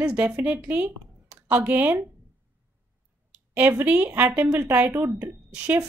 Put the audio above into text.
Is definitely again every atom will try to shift.